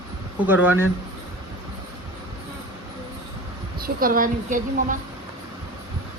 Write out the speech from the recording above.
શું કરવાની? શું કરવાની કેજી મમા?